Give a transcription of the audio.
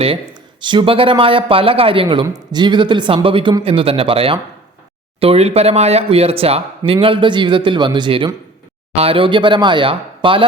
ശുഭകരമായ പല കാര്യങ്ങളും ജീവിതത്തിൽ സംഭവിക്കും എന്ന് തന്നെ പറയാം. തൊഴിൽപരമായ ഉയർച്ച നിങ്ങളുടെ ജീവിതത്തിൽ വന്നുചേരും. ആരോഗ്യപരമായ പല